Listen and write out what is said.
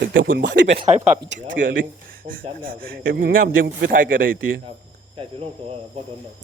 ตั้งแต่พุ่นบ่ได้ไปถ่ายภาพอีกจักเทื่อเลย ผมจัดแล้วก็ เห็นงามยังไปถ่ายก็ได้ติ ครับใกล้สิลงตัวแล้วบ่โดนดอก